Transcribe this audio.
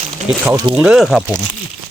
เห็ดเขาสูงเด้อครับผม